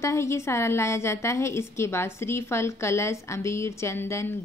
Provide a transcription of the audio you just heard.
है, ये सारा लाया जाता है। इसके बाद श्रीफल, कलश, अबीर, चंदन,